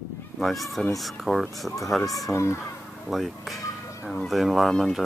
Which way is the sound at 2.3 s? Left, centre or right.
Left.